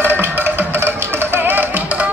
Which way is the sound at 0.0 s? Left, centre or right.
Right.